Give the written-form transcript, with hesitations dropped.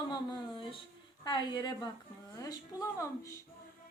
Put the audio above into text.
Bulamamış. Her yere bakmış, bulamamış.